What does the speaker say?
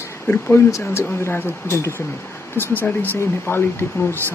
मेरो पहिलो च्यानल चाहिँ अञ्जना प्रेजेन्टेसन हो। त्यस पछाडि चाहिँ नेपाली टेक्नोलोजी।